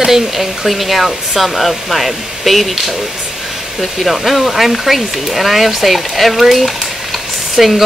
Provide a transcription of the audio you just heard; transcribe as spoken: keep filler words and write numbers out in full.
Sitting and cleaning out some of my baby totes. If you don't know, I'm crazy and I have saved every single